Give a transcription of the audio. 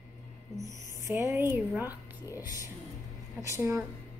Very rocky-ish. Actually, not.